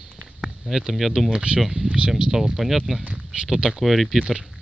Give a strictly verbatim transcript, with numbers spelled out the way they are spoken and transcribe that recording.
На этом, я думаю, все. Всем стало понятно, что такое репитер.